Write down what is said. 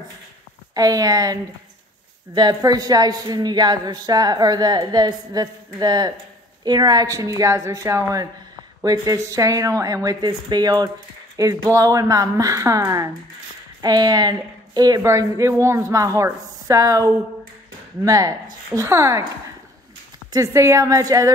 And the appreciation you guys are showing, or the interaction you guys are showing with this channel and with this build is blowing my mind. And it warms my heart so much. Like, to see how much other